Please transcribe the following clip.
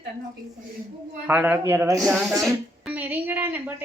11:30 વાગ્યા હતા. અમે રીંગણા ને.